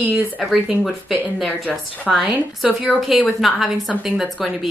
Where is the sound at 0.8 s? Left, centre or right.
Centre.